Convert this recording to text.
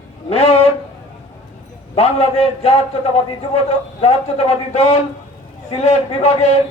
Mayor, Bangladesh জাতীয়তাবাদী দল সিলেট বিভাগের।